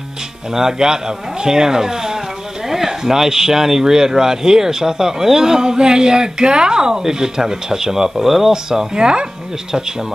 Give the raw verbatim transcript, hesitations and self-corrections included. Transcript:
And I got a can of nice shiny red right here, so I thought, well, Well, there you go. Be a good time to touch them up a little. So Yeah. I'm just touching them.